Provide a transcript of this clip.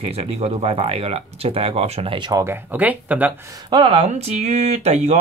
其實呢個都拜拜㗎啦，即係第一個 option 係錯嘅，OK 得唔得？好啦，嗱咁至於第二個。